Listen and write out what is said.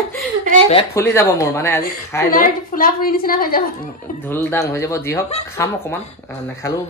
পেট ফুলি যাব মোৰ, মানে আজি খাই লৈ ফুলা ফুৰি নিচিনা হৈ যাব, ঢোলদাং হৈ যাব। যি হওক খাম অকণমান, নেখালেও।